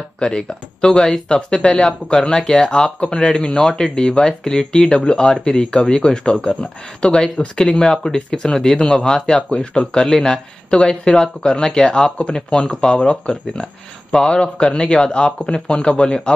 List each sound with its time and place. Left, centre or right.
0.2 s speech: left